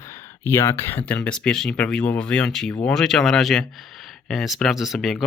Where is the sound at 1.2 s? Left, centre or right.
Left.